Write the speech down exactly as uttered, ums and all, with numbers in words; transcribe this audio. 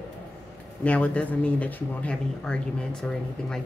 Now, it doesn't mean that you won't have any arguments or anything like